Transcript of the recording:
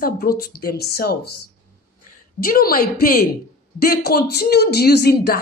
Brought to themselves. Do you know my pain? They continued using that.